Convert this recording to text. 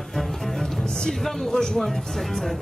Sylvain nous rejoint pour cette